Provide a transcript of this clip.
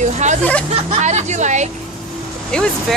How did you like? It was very